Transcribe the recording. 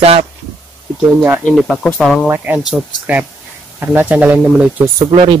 Jika videonya ini bagus, tolong like and subscribe karena channel ini menuju 10.000.